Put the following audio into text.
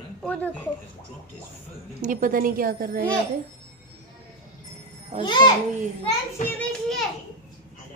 वो देखो, ये पता नहीं क्या कर रहा है यहाँ पे। और सानू ये है। फ्रेंड्स ये देखिए।